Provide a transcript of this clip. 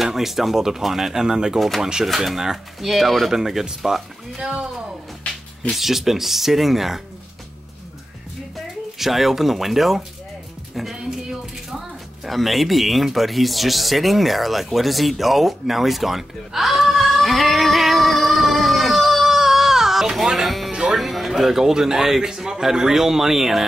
Accidentally stumbled upon it, and then the gold one should have been there. Yeah. That would have been the good spot. No. He's just been sitting there. 2:30? Should I open the window? Then he'll be gone. Maybe, but he's just sitting there. Like, what is he? Oh, now he's gone. Ah! Jordan? The golden egg had real money in it.